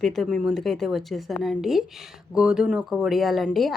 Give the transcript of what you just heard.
మీ ముందుకైతే వచ్చేసానండి. గోధుమ నూక వడియాలండి.